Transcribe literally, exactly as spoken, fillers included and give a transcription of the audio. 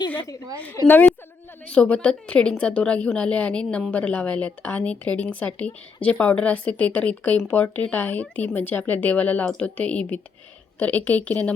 नवीन. सोबतच थ्रेडिंगचा दोरा घेऊन आले आणि नंबर लावायलात. आणि थ्रेडिंगसाठी जे पावडर असते ते तर इतकं इम्पॉर्टंट आहे, ती म्हणजे आपल्या देवाला लावतो ते इबीत. तर एकेकीने.